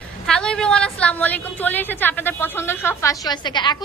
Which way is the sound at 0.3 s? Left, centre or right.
Centre.